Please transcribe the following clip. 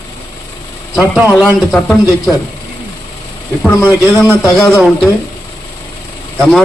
చట్టం, అలాంటి చట్టం తెచ్చారు. ఇప్పుడు మనకి ఏదన్నా తగాదా ఉంటే ఎంఆర్.